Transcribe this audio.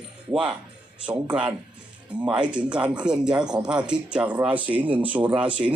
ว่าสงกรานต์หมายถึงการเคลื่อนย้ายของพระอาทิตย์จากราศีหนึ่งสู่ราศี